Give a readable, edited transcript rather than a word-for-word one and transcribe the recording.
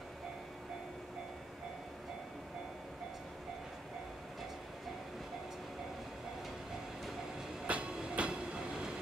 (no speech)